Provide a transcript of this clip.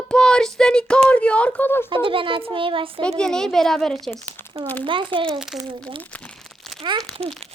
Paris'ten Icardi arkadaşlar. Hadi ben açmaya başladım. Bekle, neyi beraber açarız. Tamam, ben şöyle oturacağım.